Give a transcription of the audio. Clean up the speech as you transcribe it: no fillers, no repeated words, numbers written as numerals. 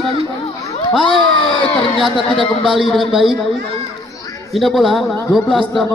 Baik, ternyata tidak kembali dengan baik. Pindah bola 12-18.